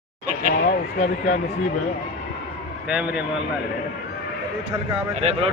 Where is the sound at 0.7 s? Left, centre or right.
Left.